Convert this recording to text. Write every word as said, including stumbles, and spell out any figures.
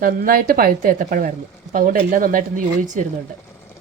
നന്നായിട്ട് പഴുത്ത ഏത്തപ്പഴമായിരുന്നു. അപ്പോൾ അതുകൊണ്ട് എല്ലാം നന്നായിട്ടൊന്ന് യോജിച്ച് വരുന്നുണ്ട്.